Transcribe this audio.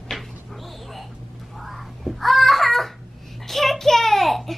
Oh, kick it!